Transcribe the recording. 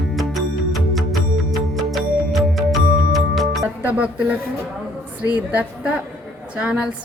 దత్త భక్తులకు శ్రీ దత్త ఛానల్స్.